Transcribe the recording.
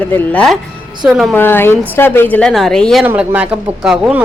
இல்லை. ஸோ நம்ம இன்ஸ்டா பேஜில் நிறைய நம்மளுக்கு மேக்கப் புக் ஆகும்.